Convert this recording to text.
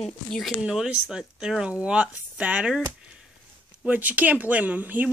You can notice that they're a lot fatter, which you can't blame him. He